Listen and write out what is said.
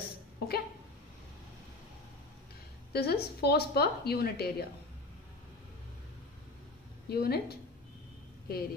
Okay. This is force per unit area. Unit area.